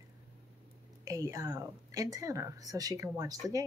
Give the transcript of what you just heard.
a antenna so she can watch the game.